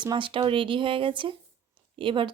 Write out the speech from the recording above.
মাছটাও রেডি হয়ে গেছে। এবার।